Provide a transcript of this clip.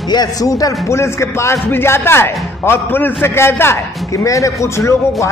यह shooter police के पास भी जाता है और पुलिस से कहता है कि मैंने कुछ लोगों को।